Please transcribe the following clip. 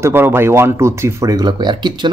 পারো ভাই 1 2 3 4 এগুলো কই আর কিচ্ছু না।